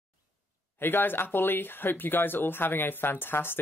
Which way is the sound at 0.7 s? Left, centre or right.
Left.